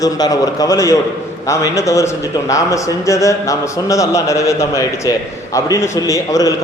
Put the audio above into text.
உண்டான ஒரு கவலையோடு, நாம் என்ன தவறு செஞ்சிட்டோம், நாம செஞ்சதை நாம சொன்னதை அல்லாஹ் நிறைவேற்றாம ஆயிடுச்சே அப்படின்னு சொல்லி அவர்கள்.